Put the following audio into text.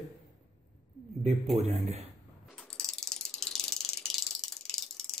Dip हो जाएंगे।